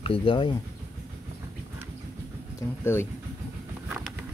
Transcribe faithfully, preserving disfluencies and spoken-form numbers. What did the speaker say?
Từ gói nha, trắng tươi.